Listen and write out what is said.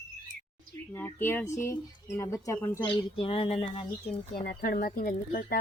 અને આ કેળ છે, એના બચ્ચા પણ જો આવી રીતે નાના નાના નીચે નીચે એના થડમાંથી જ નીકળતા.